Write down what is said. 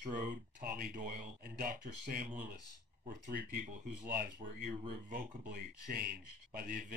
Strode, Tommy Doyle, and Dr. Sam Loomis were three people whose lives were irrevocably changed by the events.